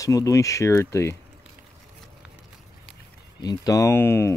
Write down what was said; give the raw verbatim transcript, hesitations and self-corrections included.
Do enxerto aí. Então.